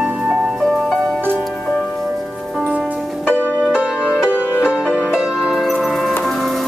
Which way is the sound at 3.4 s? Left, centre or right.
Right.